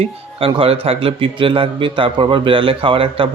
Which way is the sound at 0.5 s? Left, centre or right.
Right.